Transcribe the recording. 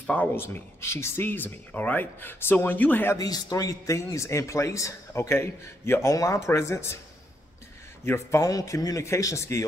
Follows me. She sees me, all right? So when you have these three things in place, okay, your online presence, your phone communication skills,